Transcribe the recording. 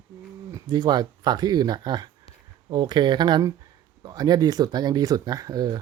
ดีกว่าฝากที่อื่นอ่ะ อ่ะ โอเคถ้างั้น อันนี้ดีสุดนะ ยังดีสุดนะ เออ